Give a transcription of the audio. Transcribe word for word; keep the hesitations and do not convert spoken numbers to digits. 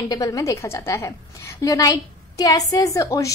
Mandible में देखा जाता है। लियोनाइटियासिस।